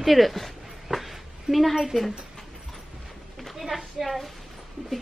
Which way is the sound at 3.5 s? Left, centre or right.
Centre.